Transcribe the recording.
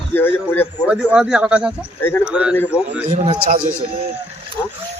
কি হয়েছে? পড়ে ওরা দিয়ে আরো কাছে আছে। এইখানে পড়েছে নাকি বোম? এখানে চার্জ হয়েছে।